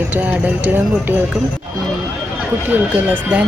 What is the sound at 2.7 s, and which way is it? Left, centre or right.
Speech, right.